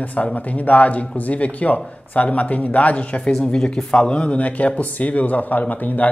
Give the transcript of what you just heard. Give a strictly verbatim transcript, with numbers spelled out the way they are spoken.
Salário maternidade, inclusive aqui, ó, salário maternidade, a gente já fez um vídeo aqui falando, né, que é possível usar o salário maternidade.